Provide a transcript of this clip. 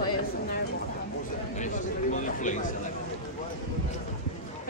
Eu sou nervosa. Influência, né?